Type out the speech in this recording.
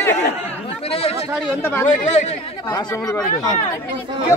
पछाडि हो नि त।